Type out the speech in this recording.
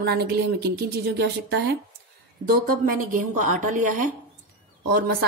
बनाने के लिए हमें किन किन चीज़ों की आवश्यकता है। 2 कप मैंने गेहूं का आटा लिया है और मसाला।